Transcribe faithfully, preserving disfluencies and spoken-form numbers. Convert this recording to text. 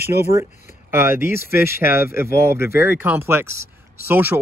Over it. Uh, these fish have evolved a very complex social